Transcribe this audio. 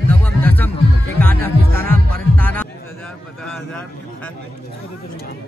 नवम दशम एकादश स्थानाम पर्यंतानाम। 50,000।